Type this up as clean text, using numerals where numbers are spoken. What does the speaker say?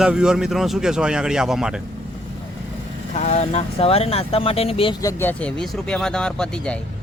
Viewer મિત્રોને શું કહેશો અહીંયા આગળ આવવા માટે? સવારે નાસ્તા માટેની બેસ્ટ જગ્યા છે. 20 રૂપિયામાં તમારે પતી જાય.